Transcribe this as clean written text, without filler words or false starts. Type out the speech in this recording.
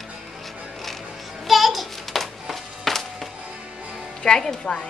Dragonfly.